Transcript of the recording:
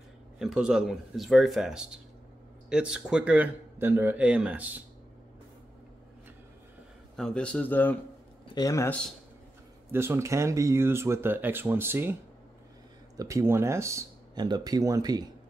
And pulls the other one. It's very fast. It's quicker than the AMS. Now this is the AMS. This one can be used with the X1C, the P1S, and the P1P.